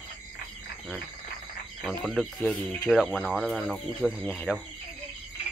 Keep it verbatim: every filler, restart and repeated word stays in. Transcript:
Đấy. Còn con đực kia thì chưa động vào nó, nó cũng chưa thèm nhảy đâu.